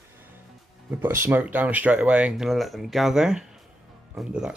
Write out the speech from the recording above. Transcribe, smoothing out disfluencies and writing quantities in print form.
We put a smoke down straight away. I'm going to let them gather under that